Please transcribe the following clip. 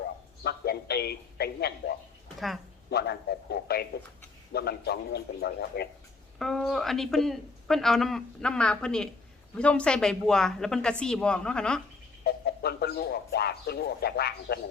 มาเขียนไปเฮียนบอก ค่ะ งวดนั้นก็ถูกไปว่ามัน20,000เป็นบ่ครับเอง เออ อันนี้เพิ่นเอาน้ำหมากเพิ่นนี่ไปต้มใส่ใบบัว แล้วเพิ่นก็ซี่บอกเนาะค่ะเนาะ เพิ่นรู้ออกจากร่างเพิ่น